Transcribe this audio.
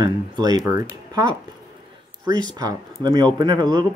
Flavored pop. Freezepop. Let me open it a little